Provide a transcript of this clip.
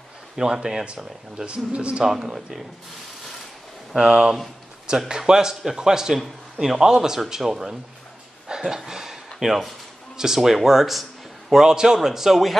You don't have to answer me. I'm just talking with you. It's a question. You know, all of us are children. You know, it's just the way it works. We're all children. So we